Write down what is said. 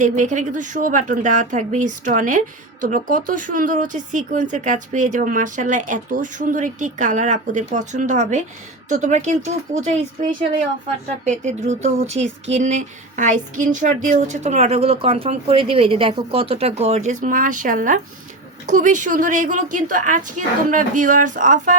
দেখবে এখানে কিন্তু শো বাটন দেওয়া থাকবে স্টোনের। তোমরা কত সুন্দর হচ্ছে সিকোয়েন্সের কাজ পেয়ে যাবো। মাশাআল্লাহ, এত সুন্দর একটি কালার আপুদের পছন্দ হবে। তো তোমরা কিন্তু পূজা স্পেশাল এই অফারটা পেতে দ্রুত হচ্ছে স্ক্রিনশট দিয়ে হচ্ছে তোমরা অর্ডারগুলো কনফার্ম করে দিবে। এই যে দেখো কতটা গর্জিয়াস, মাশাআল্লাহ খুবই সুন্দর। এগুলো কিন্তু আজকে তোমরা ভিউয়ার্স অফার।